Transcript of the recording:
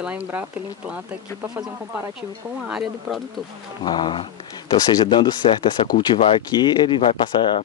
Pela Embrapa, ele implanta aqui para fazer um comparativo com a área do produtor. Ah, então, ou seja, dando certo essa cultivar aqui, ele vai passar a